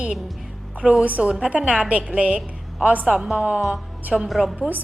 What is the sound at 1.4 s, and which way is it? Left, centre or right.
Speech, right.